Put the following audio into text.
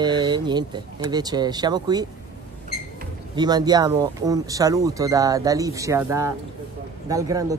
Niente, invece siamo qui. Vi mandiamo un saluto da Lipsia, dal Grand.